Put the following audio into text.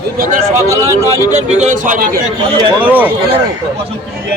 সকালে হয় 9 লিটার, বিকেলে 6 লিটার। 15।